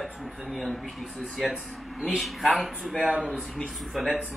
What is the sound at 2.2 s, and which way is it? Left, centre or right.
Speech, centre.